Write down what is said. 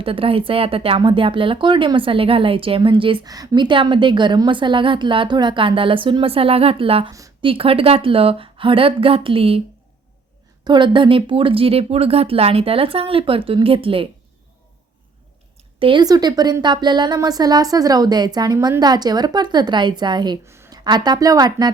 राहायचं आहे. आता त्यामध्ये आपल्याला कोरडे मसाले घालायचे आहे. म्हणजेच मी त्यामध्ये गरम मसाला घातला, थोडा कांदा लसूण मसाला घातला, तिखट घातलं, हळद घातली, थोडं धनेपूड जिरेपूड घातलं आणि त्याला चांगले परतून घेतले. तेल सुटेपर्यंत आपल्याला ना मसाला असाच राहू द्यायचा आणि मंद आचेवर परतत राहायचा आहे. आता आपल्या वाटणात.